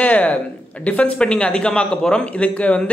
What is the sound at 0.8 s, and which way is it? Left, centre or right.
Speech, left.